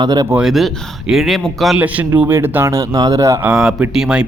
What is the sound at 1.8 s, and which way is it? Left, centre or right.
Speech, right.